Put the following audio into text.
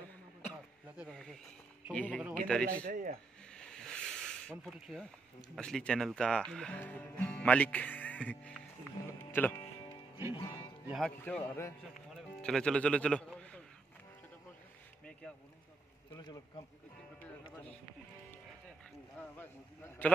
ये है गिटारिस्ट, असली चैनल का मालिक। चलो। यहाँ खींचो, अरे। चलो, चलो, चलो, चलो। चलो, चलो, कम।